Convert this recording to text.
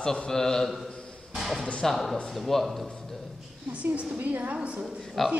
Of the south of the world, of the. Seems to be a house. Oh,